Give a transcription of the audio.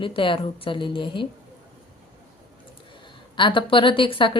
तयार होत चाललेली आहे. आता परत एक साखळी.